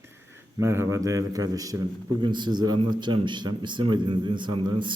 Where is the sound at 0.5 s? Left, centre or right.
Centre.